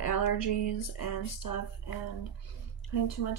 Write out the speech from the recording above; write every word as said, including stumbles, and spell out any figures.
Allergies and stuff, and putting too much.